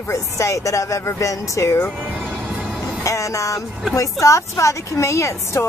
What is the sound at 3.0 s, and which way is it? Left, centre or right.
A woman's voice, left.